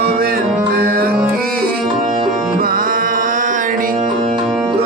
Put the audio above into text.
गोविंद की बाणी।